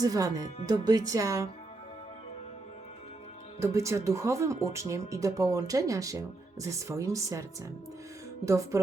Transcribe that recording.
Wzywany do bycia duchowym uczniem i do połączenia się ze swoim sercem, do